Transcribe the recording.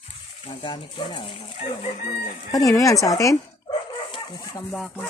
Nagamit nila, oh. Nakatama, may bilog. Kanino yan? Sa atin? Yung sa tambakan.